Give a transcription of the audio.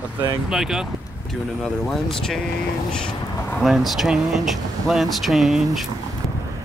A thing. Nikon. Doing another lens change. Lens change, lens change.